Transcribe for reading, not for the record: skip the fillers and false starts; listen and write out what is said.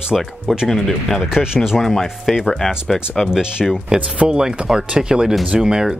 Slick. What you gonna do? Now the cushion is one of my favorite aspects of this shoe. It's full-length articulated Zoom Air.